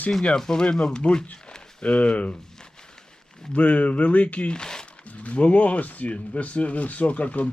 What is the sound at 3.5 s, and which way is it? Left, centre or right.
Speech, left.